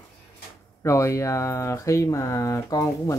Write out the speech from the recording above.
Rồi khi mà con của mình.